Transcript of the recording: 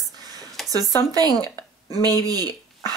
So something maybe.